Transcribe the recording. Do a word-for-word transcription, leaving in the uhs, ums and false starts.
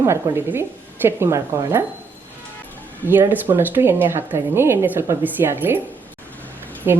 ಮಾಡ್ಕೊಂಡಿದ್ದೀವಿ. ಚಟ್ನಿ ಮಾಡ್ಕೊಳ್ಳೋಣ. ಎರಡು ಸ್ಪೂನಷ್ಟು ಎಣ್ಣೆ ಹಾಕ್ತಾಯಿದ್ದೀನಿ. ಎಣ್ಣೆ ಸ್ವಲ್ಪ ಬಿಸಿ ಆಗಲಿ. ಎಣ್ಣೆ.